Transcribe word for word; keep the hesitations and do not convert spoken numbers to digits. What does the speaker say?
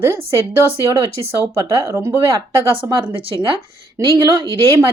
Set தோசையோடு வச்சு serve பண்ணுறேன். ரொம்பவே அட்டகாசமாக இருந்துச்சுங்க. நீங்களும் இதே மாதிரி.